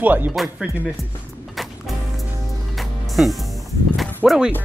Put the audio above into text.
What? Your boy freaking misses. What are we?